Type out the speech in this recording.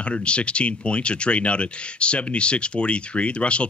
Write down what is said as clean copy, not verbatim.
116 points are trading out at 76.43. The Russell